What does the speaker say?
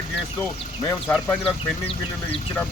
చేస్తూ మేము సర్పంచ్లకు పెండింగ్ బిల్లులు ఇచ్చినాం.